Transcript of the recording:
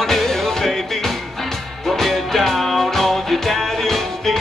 Here, baby, well, get down on your daddy's knee.